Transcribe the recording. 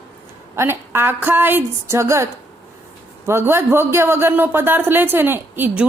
અને આખા જગત ભગવત ભોગ્ય વગરનો પદાર્થ લે છે ને એ.